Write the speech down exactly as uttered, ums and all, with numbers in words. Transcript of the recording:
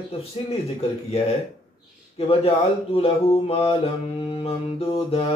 तफसीली जिक्र किया है कि वजअलतु लहू मालम ममदूदा।